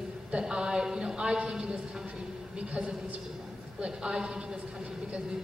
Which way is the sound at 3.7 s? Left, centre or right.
Centre.